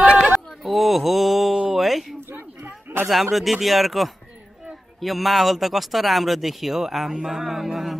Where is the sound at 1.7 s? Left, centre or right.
Centre.